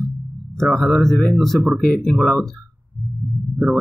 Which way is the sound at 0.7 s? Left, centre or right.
Centre.